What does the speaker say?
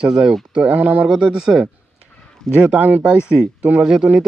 যাই হোক, তো এখন আমার কথা হইতেছে, যেহেতু আমি পাইছি, তোমরা যেহেতু নিতে।